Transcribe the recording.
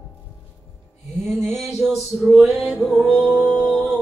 En ellos ruego.